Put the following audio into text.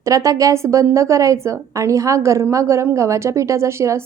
तर आता गॅस बंद करायचं आणि हा गरमागरम गव्हाच्या पिठाचा शिरा.